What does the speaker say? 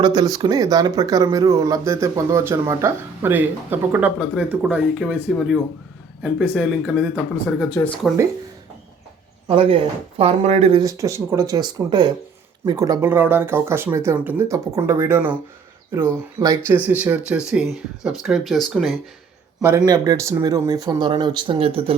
కూడా తెలుసుకుని దాని ప్రకారం మీరు లబ్ధి అయితే పొందవచ్చు అనమాట. మరి తప్పకుండా ప్రతి రైతు కూడా ఈకేవైసీ మరియు ఎన్పిసిఐ లింక్ అనేది తప్పనిసరిగా చేసుకోండి. అలాగే farmer ID registration కూడా చేసుకుంటే మీకు డబ్బులు రావడానికి అవకాశం అయితే ఉంటుంది. తప్పకుండా వీడియోను మీరు లైక్ చేసి, షేర్ చేసి, సబ్స్క్రైబ్ చేసుకుని మరిన్ని అప్డేట్స్ని మీరు మీ ఫోన్ ద్వారానే ఉచితంగా అయితే.